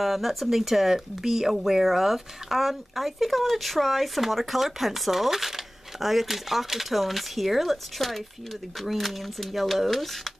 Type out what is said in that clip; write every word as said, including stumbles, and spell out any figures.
Um, that's something to be aware of. Um, I think I want to try some watercolor pencils. I got these Aquatones here. Let's try a few of the greens and yellows.